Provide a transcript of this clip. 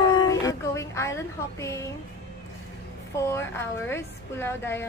We are going island hopping. 4 hours, Pulau Dayang.